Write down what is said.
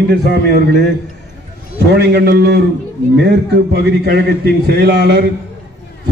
கோவிந்தசாமி அவர்களே, சோழிங்கநல்லூர் மேற்கு பகுதி கழகத்தின் செயலாளர்.